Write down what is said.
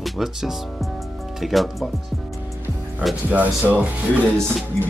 Let's just take out the box. Alright, you guys, so here it is.